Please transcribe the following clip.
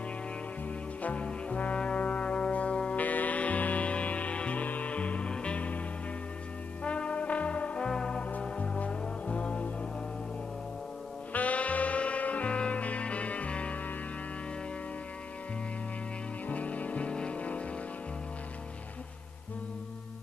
(no speech)